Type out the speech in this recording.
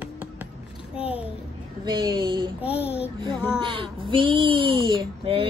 V. V. V. V. Very